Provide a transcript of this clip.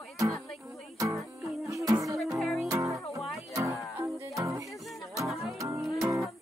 It's not like glacier. He's preparing for Hawaii. This isn't Hawaii.